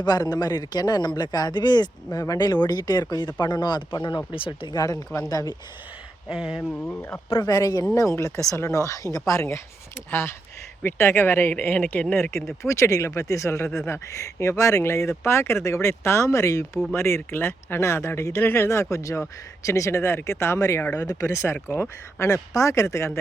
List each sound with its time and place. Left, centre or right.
0.0 s a man's voice: left
3.4 s speech: left
6.2 s speech: centre
6.6 s a man's voice: left
7.4 s speech: left
10.1 s speech: left
11.5 s a man's voice: left
12.6 s speech: left
16.9 s speech: left
18.3 s speech: left
20.8 s a man's voice: left
21.1 s speech: left